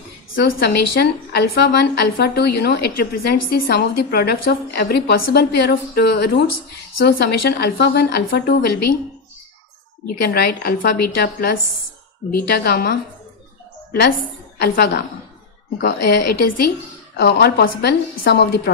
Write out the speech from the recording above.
So summation alpha 1 alpha 2, you know, it represents the sum of the products of every possible pair of roots. So summation alpha 1 alpha 2 will be, you can write alpha beta plus beta gamma plus alpha gamma. It is the all possible sum of the products.